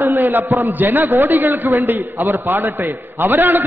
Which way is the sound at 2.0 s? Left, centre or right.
Right.